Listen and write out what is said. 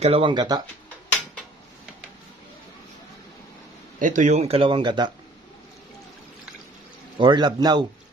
Ikalawang gata. Ito yung ikalawang gata. Or labnaw.